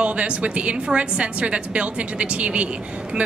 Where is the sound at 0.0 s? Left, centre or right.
Right.